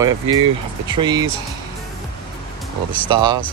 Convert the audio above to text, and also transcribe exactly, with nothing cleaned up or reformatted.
A view of the trees or the stars.